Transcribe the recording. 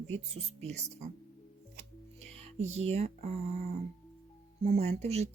Від суспільства. Є моменти в житті.